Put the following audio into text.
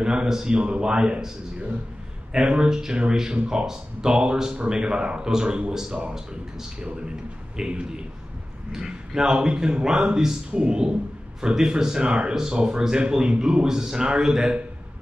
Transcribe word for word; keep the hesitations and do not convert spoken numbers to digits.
Now gonna see on the y-axis here, average generation cost, dollars per megawatt hour. Those are U S dollars, but you can scale them in A U D. Now we can run this tool for different scenarios. So for example, in blue is a scenario that